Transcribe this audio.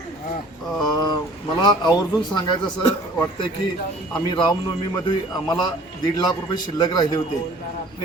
मला आवर्जून सांगायचं असं वाटतंय की आम्ही रामनवमीमध्ये आम्हाला 1.5 लाख रुपये शिल्लक राहिले होते.